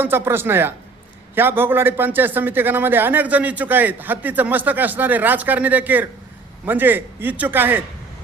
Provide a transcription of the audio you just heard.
प्रश्न या ह्या भोगलवाडी पंचायत समिती गणामध्ये अनेक जण इच्छुक आहेत. हत्तीचं मस्तक असणारे राजकारणी देखील म्हणजे इच्छुक आहेत.